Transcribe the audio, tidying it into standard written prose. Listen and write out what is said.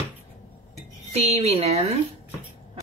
தீவினன்.